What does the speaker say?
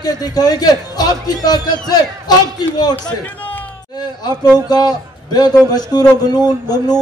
के दिखाएंगे आपकी ताकत से, आपकी वोट से। मैं आप लोगों का बेहद मशकूर और ममनून।